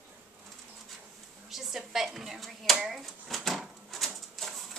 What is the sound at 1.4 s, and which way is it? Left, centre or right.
Speech, centre.